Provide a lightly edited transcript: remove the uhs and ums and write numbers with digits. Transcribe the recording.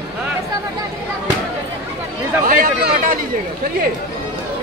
भाई आप लोग हटा लीजिएगा, चलिए।